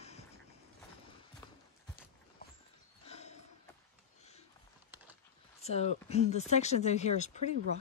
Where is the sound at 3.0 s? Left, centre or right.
Left.